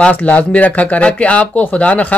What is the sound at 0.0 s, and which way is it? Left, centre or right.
Speech, left.